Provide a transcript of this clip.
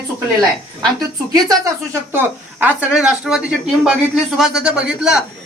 चुकलेला आहे आणि तो चुकीचाच असू शकतो. आज सगळे राष्ट्रवादीची टीम बघितली, सुभाष दादा बघितलं.